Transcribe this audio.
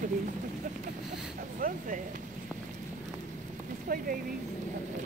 I love that. Just play, babies.